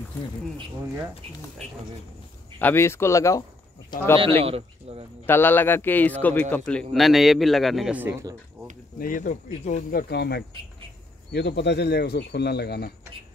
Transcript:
हो गया। अभी इसको लगाओ कपलिंग, ताला लगा के इसको भी कपलिंग। नहीं नहीं, ये भी लगाने का सीख लो। नहीं, ये तो उनका काम है, ये तो पता चल जाएगा उसको खोलना लगाना।